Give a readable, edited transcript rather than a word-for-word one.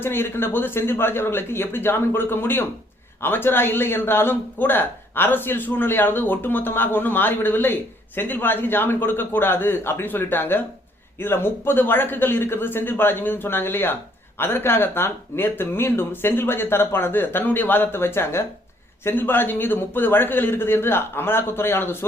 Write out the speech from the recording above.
பிரச்சனை இருக்கின்ற போது செந்தில் பாலாஜி அவர்களுக்கு எப்படி ஜாமீன் கொடுக்க முடியும்? அமைச்சராக இல்லை என்றாலும் கூட அரசியல் சூழ்நிலையானது ஒட்டுமொத்தமாக ஒன்றும் மாறிவிடவில்லை. செந்தில் பாலாஜிக்கு ஜாமீன் கொடுக்க கூடாது அப்படின்னு சொல்லிட்டாங்க. இதுல 30 வழக்குகள் இருக்கிறது செந்தில் பாலாஜி மீது சொன்னாங்க இல்லையா? அதற்காகத்தான் நேற்று மீண்டும் செந்தில் பாலாஜி தரப்பானது தன்னுடைய வாதத்தை வச்சாங்க. செந்தில் பாலாஜி மீது 30 வழக்குகள் இருக்குது என்று அமலாக்கத்துறையானது.